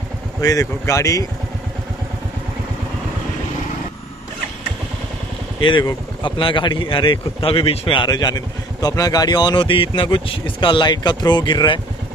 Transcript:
तो ये देखो गाड़ी, ये देखो अपना गाड़ी, अरे कुत्ता भी बीच में आ रहा है जाने दो। तो अपना गाड़ी ऑन होती है, इतना कुछ इसका लाइट का थ्रो गिर रहा है।